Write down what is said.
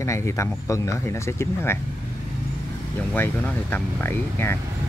Cái này thì tầm một tuần nữa thì nó sẽ chín các bạn. Vòng quay của nó thì tầm 7 ngày.